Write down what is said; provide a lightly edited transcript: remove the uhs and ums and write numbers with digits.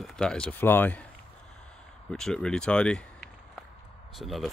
That is a fly, which looked really tidy. It's another